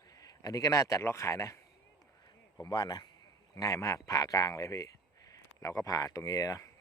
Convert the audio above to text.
อันนี้ก็น่าจัดล็อกขายนะ ผมว่านะ ง่ายมากผ่ากลางเลยพี่ เราก็ผ่าตรงนี้นะ